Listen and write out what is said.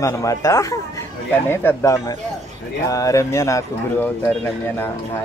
అనమాట. కానీ పెద్ద ఆమె రమ్య నాకు గురువు అవుతారు. రమ్య నా.